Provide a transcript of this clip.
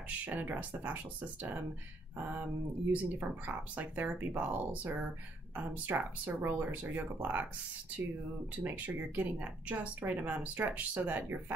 And address the fascial system using different props like therapy balls or straps or rollers or yoga blocks to make sure you're getting that just right amount of stretch so that your